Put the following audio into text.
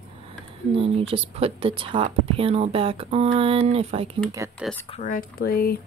And then you just put the top panel back on, if I can get this correctly.